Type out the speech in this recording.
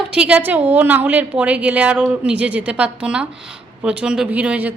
ঠিক আছে, ও না হলে এর পরে গেলে আর ও নিজে যেতে পারতো না, প্রচণ্ড ভিড় হয়ে যেত।